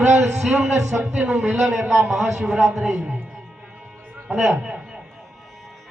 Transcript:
શિવ ને શક્તિનું મિલન એટલે મહાશિવરાત્રી. અને.